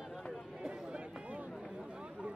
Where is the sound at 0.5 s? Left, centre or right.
Centre.